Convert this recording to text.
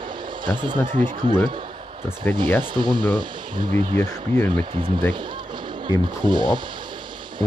Das ist natürlich cool. Das wäre die erste Runde, die wir hier spielen mit diesem Deck im Koop.